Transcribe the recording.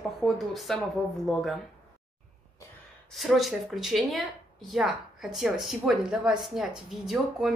По ходу самого влога. Срочное включение. Я хотела сегодня для вас снять видео.